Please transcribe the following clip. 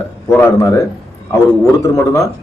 போராடினார். அவர் ஒருத்தர் மட்டும்தான்.